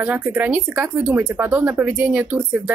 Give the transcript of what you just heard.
Азербайджанской границы. Как вы думаете, подобное поведение Турции в